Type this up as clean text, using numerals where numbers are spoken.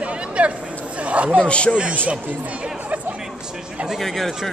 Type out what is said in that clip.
And we're going to show you something. I think I got to turn.